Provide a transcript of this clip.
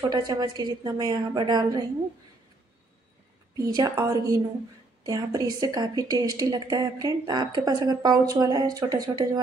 छोटा चम्मच के जितना मैं यहाँ पर डाल रही हूँ पिज़्ज़ा ऑर्गेनो। तो यहाँ पर इससे काफ़ी टेस्टी लगता है फ्रेंड। तो आपके पास अगर पाउच वाला है, छोटा छोटा जो।